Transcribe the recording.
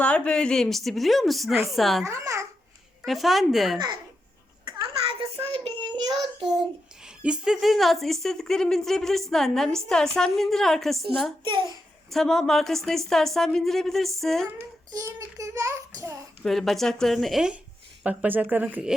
Böyleymişti biliyor musun Hasan? Ama Efendim? Ama arkasını biniyordun. İstediğin at, istediklerini bindirebilirsin annem. İstersen bindir arkasına. İşte. Tamam, arkasına istersen bindirebilirsin. Ama giymediler ki. Böyle bacaklarını eğ. Bak bacaklarını.